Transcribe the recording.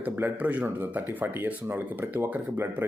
Blood pressure ఉంటుంది. 30-40 years ఉన్న వాళ్ళకి ప్రతి ఒక్కరికి బ్లడ్ ప్రెషర్.